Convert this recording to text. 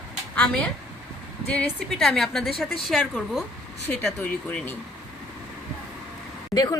আমের যে রেসিপিটা আমি আপনাদের সাথে শেয়ার করব সেটা তৈরি করে নিই। দেখুন।